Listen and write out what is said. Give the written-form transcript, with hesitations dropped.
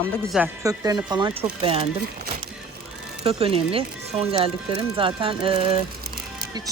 Da güzel. Köklerini falan çok beğendim. Kök önemli. Son geldiklerim zaten hiç.